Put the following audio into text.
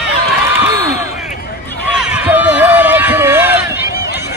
Straight ahead out to the right.